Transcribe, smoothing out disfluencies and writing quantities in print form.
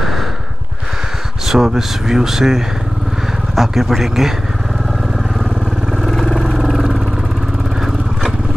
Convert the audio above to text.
सो अब इस व्यू से आगे बढ़ेंगे।